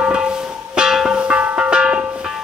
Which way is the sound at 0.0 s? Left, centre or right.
Centre.